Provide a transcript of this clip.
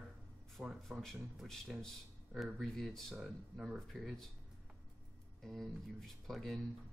function, which stands or abbreviates number of periods, and you just plug in.